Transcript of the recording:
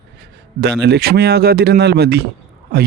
ധനലക്ഷ്മിയാകാതിരുന്നാൽ മതി.